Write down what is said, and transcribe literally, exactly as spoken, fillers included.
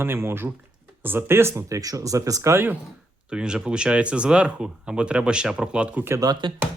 Не можу затиснути. Якщо затискаю, то він вже виходить зверху, або треба ще прокладку кидати.